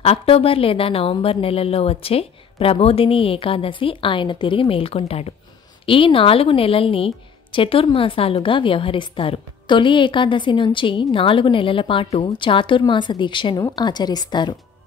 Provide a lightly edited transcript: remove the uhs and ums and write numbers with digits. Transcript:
October లేదా November నెలల్లో వచ్చే ప్రబోధిని ఏకాదశి ఆయన తిరిగి మేల్కొంటాడు. ఈ 4 నెలల్ని చతుర్మాసాలుగా వ్యవహరిస్తారు. తొలి ఏకాదశి నుంచి 4 నెలల పాటు చాతుర్మాస దీక్షను ఆచరిస్తారు.